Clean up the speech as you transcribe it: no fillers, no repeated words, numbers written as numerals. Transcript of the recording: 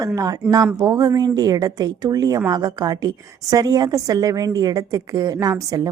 அதனால் நாம் போக வேண்டிய இடத்தை துல்லியமாக காட்டி சரியாக செல்ல வேண்டிய இடத்துக்கு நாம் செல்ல.